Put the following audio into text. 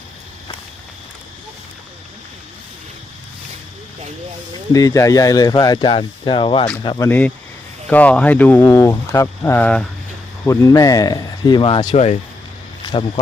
ดีใจใหญ่เลยพระอาจารย์เจ้าอาวาสนะครับ วันนี้ ก็ให้ดูครับ คุณแม่ที่มาช่วย ทำความ